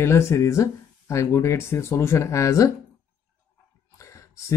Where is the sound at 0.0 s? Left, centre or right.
Left.